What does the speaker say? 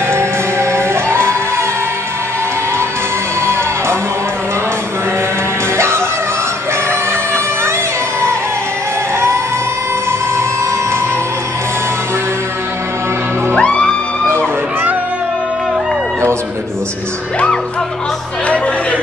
I'm going hungry. That worked. That was ridiculousness.